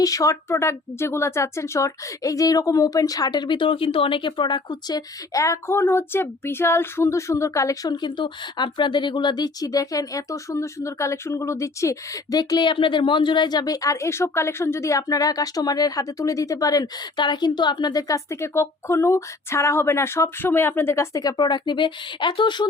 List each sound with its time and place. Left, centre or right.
0.0 s speech: left
7.9 s speech: left
12.4 s speech: left
18.1 s speech: left
21.2 s speech: left